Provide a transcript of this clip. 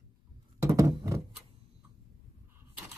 (no speech)